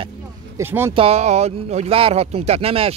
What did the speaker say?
És mondta, hogy várhatunk, tehát nem.